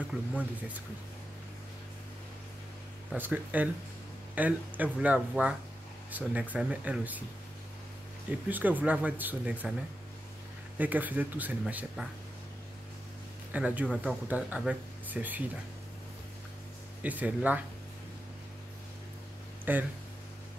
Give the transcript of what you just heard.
Le monde des esprits. Parce que elle voulait avoir son examen elle aussi. Et puisqu'elle voulait avoir son examen et qu'elle faisait tout, ça ne marchait pas. Elle a dû rentrer en contact avec ces filles-là. Et c'est là, elle.